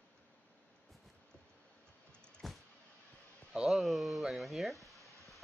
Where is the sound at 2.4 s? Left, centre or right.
Centre.